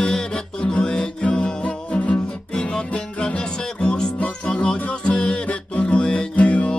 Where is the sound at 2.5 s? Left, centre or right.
Centre.